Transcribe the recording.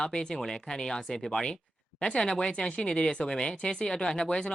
အားပေးခြင်းကိုလည်းခံနေရဆဲဖြစ်ပါတယ်။လက်ကျန်နှစ်ပွဲကျန်ရှိနေသေးတယ်ဆိုပေမဲ့ Chelsea အတွက်နှစ်ပွဲစ